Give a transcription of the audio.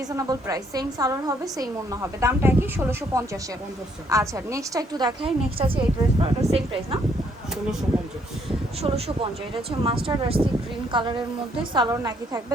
Reasonable price, same salwar হবে, same ওড়না হবে, দামটা একই 1650-এ। 50 টাকা। আচ্ছা, নেক্সটটা একটু দেখাই। নেক্সট আছে এই ড্রেসটা, এটা সেম প্রাইস না? 1650। 1650। এটা হচ্ছে মাস্টার্ড আর সি গ্রিন কালারের মধ্যে, সালোয়ার একই থাকবে।